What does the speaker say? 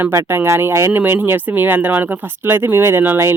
పెట్టడం కానీ అవన్నీ మెయింటైన్ చేస్తే మేమే అందరం అనుకుని ఫస్ట్లో అయితే మేమే తిన్నాం లైన్.